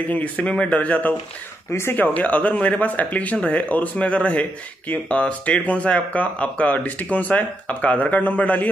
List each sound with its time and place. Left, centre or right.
0.1 s speech: centre
1.7 s speech: left
2.0 s speech: left